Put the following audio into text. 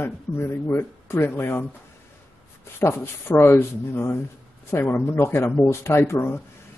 Don't really work brilliantly on stuff that's frozen, you know. Say you want to knock out a Morse taper on a